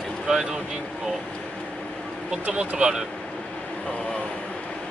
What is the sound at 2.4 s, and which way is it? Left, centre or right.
Speech, right.